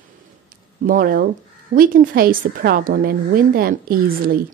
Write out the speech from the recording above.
Moral: we can face the problem and win them easily.